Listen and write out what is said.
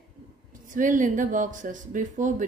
Fill in the boxes before.